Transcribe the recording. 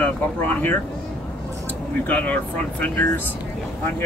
Bumper on here. We've got our front fenders on here.